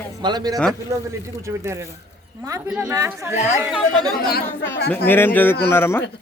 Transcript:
మళ్ళీ మీరంతా పిల్లలు ఇంటికి కూర్చోబెట్టినారు కదా. మీరేం చదువుకున్నారమ్మా?